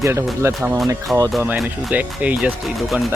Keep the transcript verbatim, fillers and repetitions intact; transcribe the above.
একটা হোটেলে থামা, অনেক খাওয়া দাওয়া নাই, শুধু একটাই জাস্ট এই দোকানটা।